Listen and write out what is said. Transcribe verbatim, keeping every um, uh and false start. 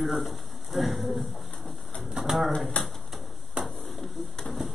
All right.